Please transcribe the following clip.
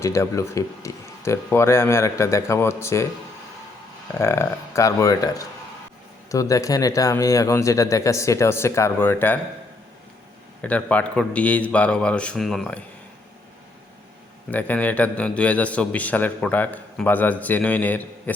DW50। তো এরপরে আমি আর একটা দেখাবো হচ্ছে কার্বোরেটর। তো দেখেন, এটা আমি এখন যেটা দেখাচ্ছি এটা হচ্ছে কার্বোরেটর। এটার part code DH121209। দেখেন, এটা 2024 সালের প্রোডাক্ট, বাজাজ জেনুইনের।